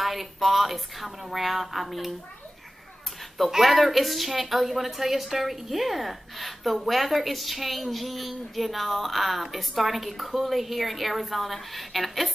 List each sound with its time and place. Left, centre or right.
0.0 s a woman's voice: centre
3.5 s a woman's voice: centre